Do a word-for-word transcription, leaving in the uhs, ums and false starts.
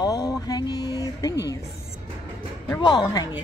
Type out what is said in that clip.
Wall hangy thingies. They're wall hangy.